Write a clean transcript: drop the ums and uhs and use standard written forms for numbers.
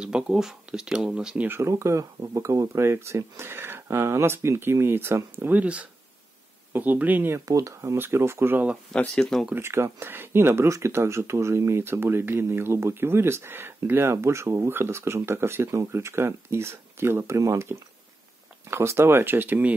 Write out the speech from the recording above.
С боков, то есть тело у нас не широкое в боковой проекции. На спинке имеется вырез, углубление под маскировку жала офсетного крючка. И на брюшке также тоже имеется более длинный и глубокий вырез для большего выхода, скажем так, офсетного крючка из тела приманки. Хвостовая часть имеет